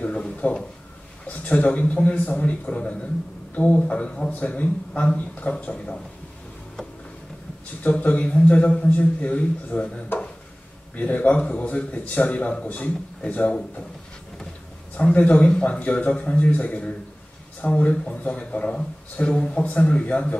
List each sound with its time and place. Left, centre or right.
0.0 s a sound: left
1.2 s a man's voice: left
7.8 s a man's voice: left
10.1 s a sound: left
11.0 s a man's voice: left
15.0 s a man's voice: left